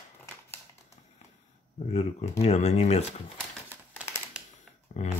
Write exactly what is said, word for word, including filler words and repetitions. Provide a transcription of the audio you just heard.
Не, на немецком.